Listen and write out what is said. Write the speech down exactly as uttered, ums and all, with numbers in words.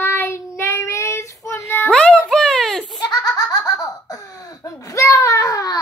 My name is from now. Rufus! No! Bella!